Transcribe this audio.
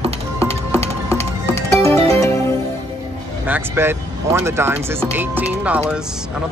Max bet on the dimes is $18. I don't